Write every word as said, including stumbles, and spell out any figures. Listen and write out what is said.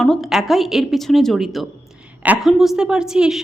ননদ একাই এর পেছনে জড়িত। এখন বুঝতে পারছি এর।